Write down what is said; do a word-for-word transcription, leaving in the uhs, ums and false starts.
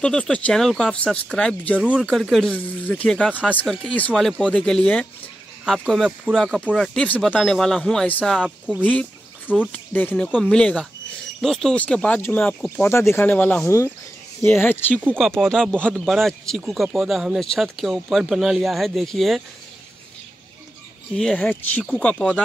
तो दोस्तों चैनल को आप सब्सक्राइब ज़रूर करके रखिएगा, खास करके इस वाले पौधे के लिए आपको मैं पूरा का पूरा टिप्स बताने वाला हूँ, ऐसा आपको भी फ्रूट देखने को मिलेगा। दोस्तों उसके बाद जो मैं आपको पौधा दिखाने वाला हूँ ये है चीकू का पौधा। बहुत बड़ा चीकू का पौधा हमने छत के ऊपर बना लिया है। देखिए ये है चीकू का पौधा।